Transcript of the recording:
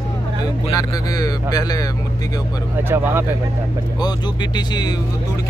कोणार्क के पहले मूर्ति के ऊपर। अच्छा, वहाँ पे पड़ता है, बढ़िया। वो जो बीटीसी तोड़।